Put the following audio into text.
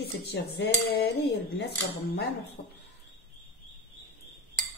تجي غزاله يا البنات بالرمان.